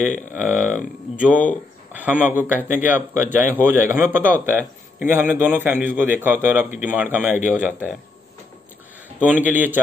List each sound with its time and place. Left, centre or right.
0.2 s speech: centre
1.9 s speech: centre
9.2 s speech: centre